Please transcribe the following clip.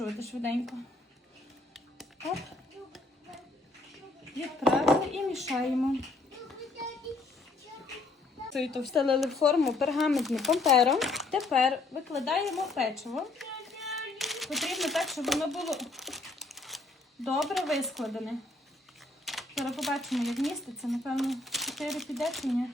Швиденько. Оп. Відправили і мішаємо. Встелили форму пергаментним папером. Тепер викладаємо печиво. Потрібно так, щоб воно було добре вискладене. Зараз побачимо, як міститься. Напевно, 4 піде чи ні.